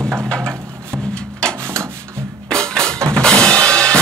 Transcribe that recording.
(no speech)